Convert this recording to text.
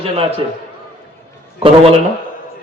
না আছে? কথা বলে না।